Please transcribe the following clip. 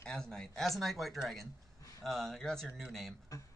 Azunite. Azunite White Dragon. That's your new name.